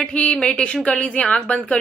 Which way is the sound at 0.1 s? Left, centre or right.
Left.